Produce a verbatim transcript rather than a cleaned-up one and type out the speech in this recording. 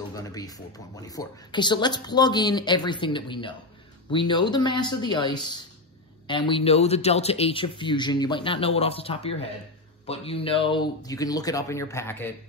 Going to be four point one eight four. Okay, so let's plug in everything that we know. We know the mass of the ice, and we know the delta H of fusion. You might not know it off the top of your head, but you know, you can look it up in your packet.